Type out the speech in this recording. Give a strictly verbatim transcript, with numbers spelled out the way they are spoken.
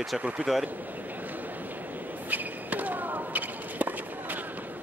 Ci ha colpito.